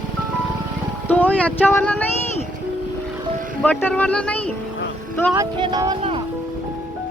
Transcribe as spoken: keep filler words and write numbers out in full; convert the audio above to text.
तो याच्यावाला नाही, बटरवाला नाही, तो हा ठेलावाला.